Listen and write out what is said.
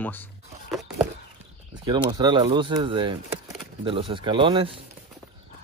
Les quiero mostrar las luces de los escalones.